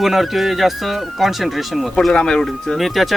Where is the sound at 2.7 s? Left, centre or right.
Centre.